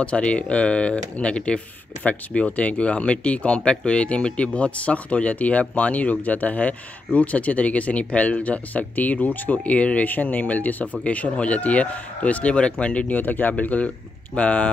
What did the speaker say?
सारे negative effects भी होते हैं, क्योंकि मिट्टी कॉम्पैक्ट हो जाती है, मिट्टी बहुत सख्त हो जाती है, पानी रुक जाता है, रूट्स अच्छे तरीके से नहीं फैल जा सकती, रूट्स को एयरेशन नहीं मिलती, सफोकेशन हो जाती है। तो इसलिए वो रिकमेंडेड नहीं होता कि आप बिल्कुल।